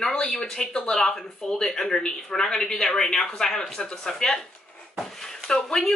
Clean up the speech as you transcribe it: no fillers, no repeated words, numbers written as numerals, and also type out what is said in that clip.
Normally you would take the lid off and fold it underneath. We're not going to do that right now because I haven't set this up yet. So when you